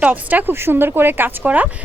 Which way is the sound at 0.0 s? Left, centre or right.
Right.